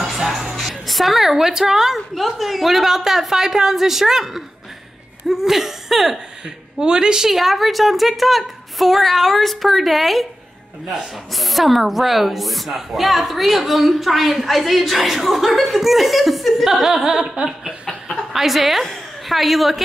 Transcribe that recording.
Summer, what's wrong? Nothing. What about that 5 pounds of shrimp? What does she average on TikTok? 4 hours per day? Not Summer. Summer Rose. No, it's not 4 hours. Yeah, 3 of them trying, Isaiah trying to learn this. Isaiah, how you looking?